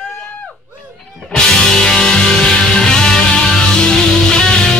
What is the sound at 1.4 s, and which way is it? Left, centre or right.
Music, centre.